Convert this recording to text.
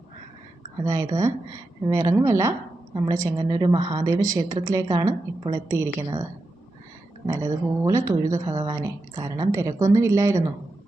അതായത് വേറെങ്ങുമല്ല, നമ്മൾ ചെങ്ങന്നൂർ മഹാദേവ ക്ഷേത്രത്തിലേക്കാണ് ഇപ്പോൾ എത്തിയിരിക്കുന്നത്. നല്ലതുപോലെ തൊഴുതു ഭഗവാനെ, കാരണം തിരക്കൊന്നുമില്ലായിരുന്നു.